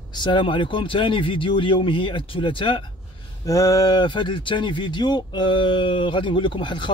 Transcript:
السلام عليكم. ثاني فيديو ليومه الثلاثاء. في هذا الثاني فيديو غادي نقول لكم واحد.